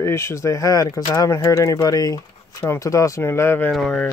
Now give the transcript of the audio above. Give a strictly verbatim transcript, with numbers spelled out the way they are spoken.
Issues they had, because I haven't heard anybody from two thousand eleven or.